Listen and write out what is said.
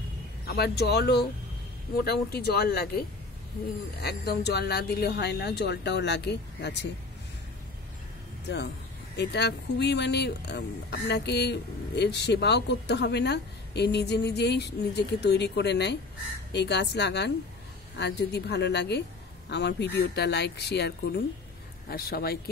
আবার জলও মোটামুটি জল লাগে, একদম জল না দিলে হয় না, জলটাও লাগে গাছে। তো এটা খুবই মানে আপনাকে এর সেবাও করতে হবে না, এ নিজে নিজেই নিজেকে তৈরি করে নেয়। এই গাছ লাগান, আর যদি ভালো লাগে আমার ভিডিওটা লাইক শেয়ার করুন, আর সবাইকে।